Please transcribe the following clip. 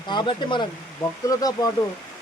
కాబట్టి మన భక్తులతో పాటు.